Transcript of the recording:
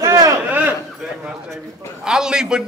I leave a